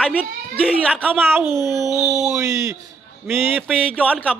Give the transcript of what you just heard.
มิดยิงอัดเข้ามาอุ้ยมีฟรีย้อนกลับ